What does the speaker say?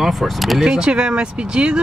Uma força, beleza? Quem tiver mais pedido,